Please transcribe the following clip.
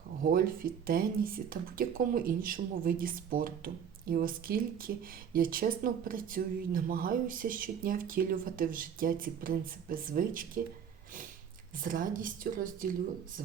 Гольфі, тенісі та будь-якому іншому виді спорту. І оскільки я чесно працюю і намагаюся щодня втілювати в життя ці принципи звички, з радістю розділю з